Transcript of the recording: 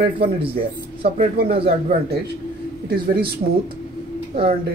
Separate one it is there. Separate one has advantage. It is very smooth and